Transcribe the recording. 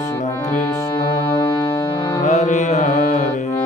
Krishna Hare Hare.